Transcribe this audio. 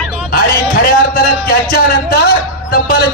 आणि खऱ्या अर्थानं त्याच्यानंतर तब्बल.